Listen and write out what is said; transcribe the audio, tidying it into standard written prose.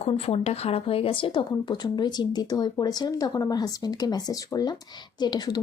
যখন ফোনটা খারাপ হয়ে গেছে তখন প্রচণ্ডই চিন্তিত হয়ে পড়েছিলাম। তখন আমার হাজব্যান্ডকে মেসেজ করলাম যে এটা শুধু।